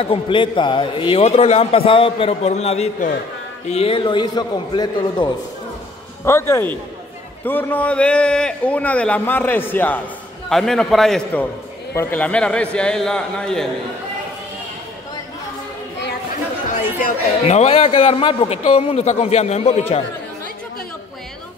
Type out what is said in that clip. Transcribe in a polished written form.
Completa y otros le han pasado pero por un ladito y él lo hizo completo los dos. Ok, turno de una de las más recias, al menos para esto, porque la mera recia es la Nayeli. No vaya a quedar mal porque todo el mundo está confiando en vos, bicha. Yo no he dicho que yo puedo.